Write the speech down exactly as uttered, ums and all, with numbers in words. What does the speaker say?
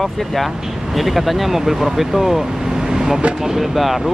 Profit ya. Jadi katanya mobil Profit itu mobil-mobil baru.